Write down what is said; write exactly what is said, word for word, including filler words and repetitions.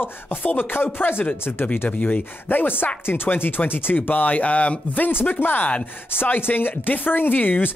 Are former co-presidents of W W E. They were sacked in twenty twenty-two by um, Vince McMahon, citing differing views.